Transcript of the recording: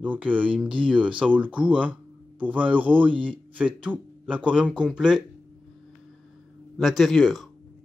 Donc il me dit ça vaut le coup, hein. Pour 20 euros, il fait tout l'aquarium complet, l'intérieur.